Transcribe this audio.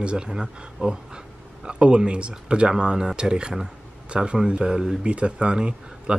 نزل هنا. اوه، أول ميزة رجع معنا تاريخ هنا. تعرفون البيتا الثاني طلعت.